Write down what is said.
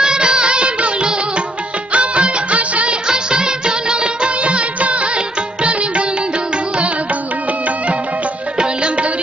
বলো, আমার আশায় আশায় জনম বয়া যায় প্রাণ বন্ধু আগো। প্রণাম।